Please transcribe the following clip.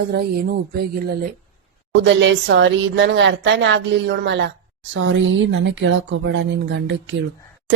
ಏನೂ ಉಪಯೋಗ ಇಲ್ಲಲೇ. ಹೌದಲ್ಲೇ, ಸಾರಿ, ಇದ್ ನನಗ ಅರ್ಥನೇ ಆಗ್ಲಿಲ್ಲ ನೋಡ್ ಮಾಲಾ. ಸಾರಿ ನನಗ್ ಕೇಳಕ್ ಹೋಗ್ಬೇಡ, ನಿನ್ ಗಂಡಗ್ ಕೇಳು.